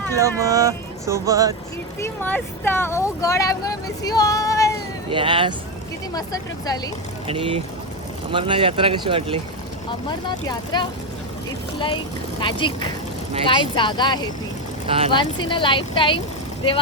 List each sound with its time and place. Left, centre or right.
0.1 s speech: centre
2.0 s speech: centre
5.1 s speech: centre
6.1 s speech: centre
7.3 s speech: centre
10.2 s speech: centre
12.4 s speech: centre
14.8 s speech: centre
15.1 s speech: centre